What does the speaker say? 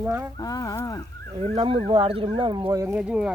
ஆ ஆ. எல்லாமே இப்போ அடைச்சிட்டோம்னா எங்கேயாச்சும்.